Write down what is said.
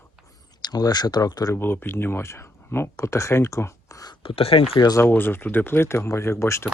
Легше трактори було піднімати. Ну, потихеньку, потихеньку я завозив туди плити, бо, як бачите,